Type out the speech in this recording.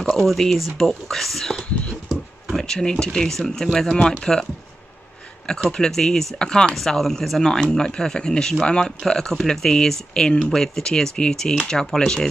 I've got all these books which I need to do something with. I might put a couple of these, I can't sell them because they're not in like perfect condition, but I might put a couple of these in with the Tears Beauty gel polishes.